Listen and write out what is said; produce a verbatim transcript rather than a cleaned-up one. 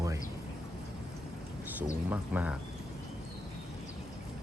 ย สูงมาก ๆ